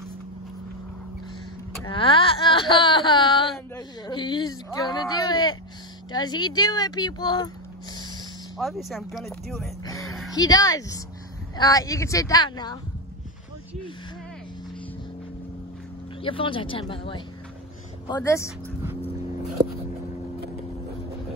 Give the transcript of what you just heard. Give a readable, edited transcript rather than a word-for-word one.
Uh-oh. He's gonna do it. Does he do it, people? Obviously, I'm gonna do it. He does. All right, you can sit down now. Oh, gee, thanks. Your phone's at 10, by the way. Hold this.